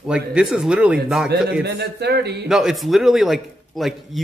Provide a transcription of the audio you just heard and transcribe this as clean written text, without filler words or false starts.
Like, this is literally not. It's been a minute 30. No, it's literally like you.